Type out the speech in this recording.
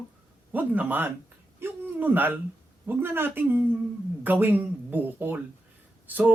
Wag naman. Yung nunal, wag na nating gawing bukol. So,